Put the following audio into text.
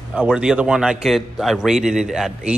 Where the other one I rated it at